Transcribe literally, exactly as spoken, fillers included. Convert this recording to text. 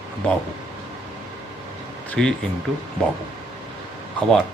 বাহু, three into বাহু। আবার।